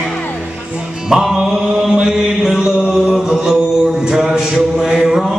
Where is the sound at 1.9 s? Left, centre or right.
Centre.